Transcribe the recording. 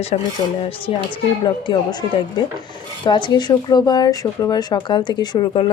সামনে চলে আসছি। আজকের ব্লগটি অবশ্যই দেখবে। তো আজকে শুক্রবার সকাল থেকে শুরু করলাম।